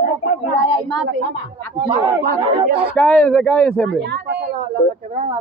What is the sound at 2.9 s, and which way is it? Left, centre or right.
Speech, centre.